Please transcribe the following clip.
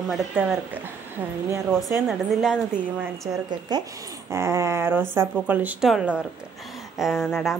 മടുത്തവർക്ക്, ഇനി ആ റോസയെ നടുന്നില്ല എന്ന് തീരുമാനിച്ചവർക്കൊക്കെ, റോസാപ്പൂക്കൾ ഇഷ്ടമുള്ളവർക്ക് നടാൻ.